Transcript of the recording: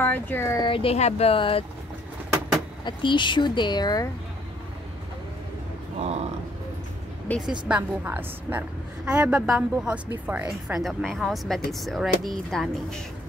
Charger, they have a tissue there. Oh, this is bamboo house. But I have a bamboo house before in front of my house, but it's already damaged.